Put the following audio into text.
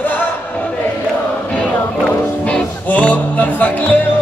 Όταν θα κλαίω.